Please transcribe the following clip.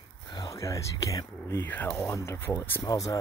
Oh, guys, you can't believe how wonderful it smells out.